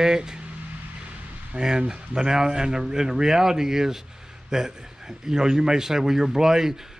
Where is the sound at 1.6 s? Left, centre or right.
Centre.